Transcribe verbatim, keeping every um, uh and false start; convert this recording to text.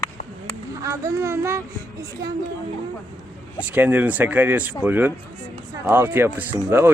Adım Ömer. İskenderun'un İskenderun Sakaryaspor'un altyapısında.